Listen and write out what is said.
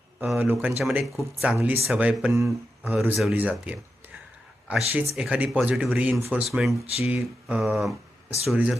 लोकांच्यामध्ये खूप चांगली सवय पण रुजवली जाते. अशीच एखादी पॉझिटिव्ह रिइन्फोर्समेंटची स्टोरी जर.